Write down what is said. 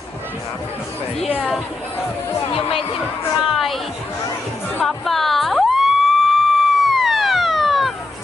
Yeah. You made him cry. Papa.